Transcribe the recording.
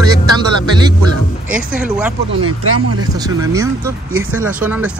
Proyectando la película. Este es el lugar por donde entramos, el estacionamiento, y esta es la zona donde está.